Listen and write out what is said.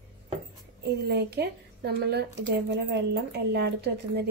ഇതിലേക്ക് നമ്മൾ ഇതേപോലെ വെള്ളം എല്ലായിടത്തും എത്തുന്ന